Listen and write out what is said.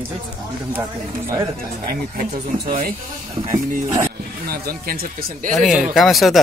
एकदम जाति हुनुपर्छ है त। हामी फ्र्याक्चर हुन्छ है, हामीले यो उनीहरू झन् क्यान्सर पेसेन्ट धेरै। अनि कामेश्वर।